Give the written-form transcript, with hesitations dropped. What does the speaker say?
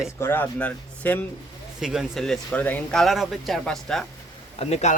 Less করা, আপনার same সিকোয়েন্সের লেস করা। দেখেন কালার হবে 4-5টা, আপনি কালার।